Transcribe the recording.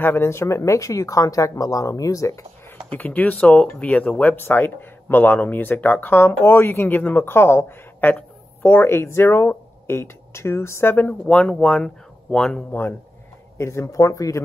Have an instrument, make sure you contact Milano Music. You can do so via the website, milanomusic.com, or you can give them a call at 480-827-1111. It is important for you to